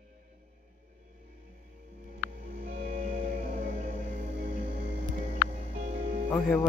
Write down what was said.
Okay,